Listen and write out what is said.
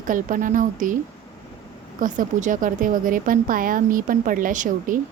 कल्पना नव्हती कसं पूजा करते वगैरे, पण पाया मी पण पडल्या शेवटी.